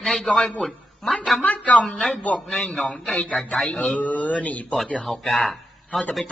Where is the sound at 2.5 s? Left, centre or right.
Left.